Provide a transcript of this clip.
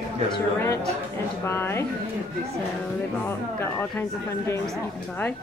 to rent and to buy. So they've all got all kinds of fun games that you can buy.